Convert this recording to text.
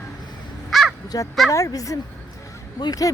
Bu caddeler bizim. Bu ülke.